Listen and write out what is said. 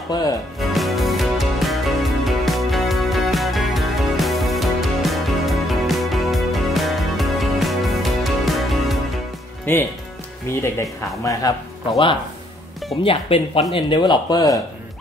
นี่มีเด็กๆถามมาครับบอกว่า ผมอยากเป็น Front End Developer.